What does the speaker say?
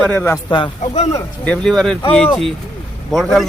রাস্তা, ডেভলিভারের পিএইচই, বড়খাল।